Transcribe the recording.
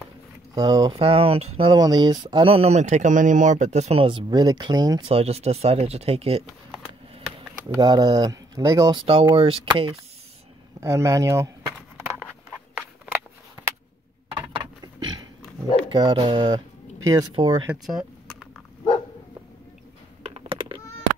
So found another one of these. I don't normally take them anymore, but this one was really clean, so I just decided to take it. We got a Lego Star Wars case and manual. We've got a PS4 headset.